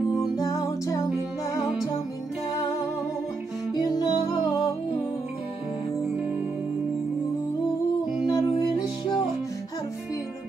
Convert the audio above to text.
Now, tell me now, tell me now, you know. Not really sure how to feel.